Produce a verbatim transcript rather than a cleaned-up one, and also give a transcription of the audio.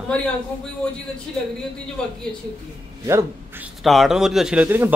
हमारी आंखों को ही वो चीज़ अच्छी लग रही होती है जो वाकई अच्छी होती है। यार, स्टार्ट में वो चीज़ अच्छी लगती है, लेकिन।